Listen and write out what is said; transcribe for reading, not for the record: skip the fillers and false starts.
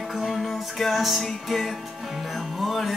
Conozcas y que te enamores.